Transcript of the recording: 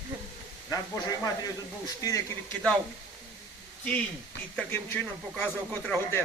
Над Божою Матір'ю тут був штир, який відкидав тінь і таким чином показував, котра година.